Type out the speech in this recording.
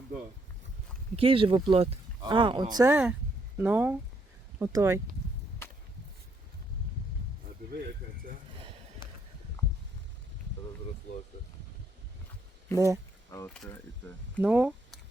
Да. Який живоплот? А, оце? Ну, отой. А диви, яка ця розрослося. Де? А оце і це. Ну.